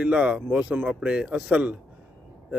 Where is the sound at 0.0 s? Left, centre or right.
Centre.